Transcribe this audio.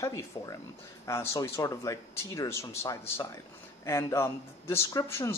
Heavy for him, so he sort of like teeters from side to side. And descriptions